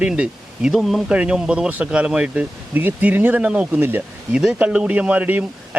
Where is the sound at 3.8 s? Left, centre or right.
Right.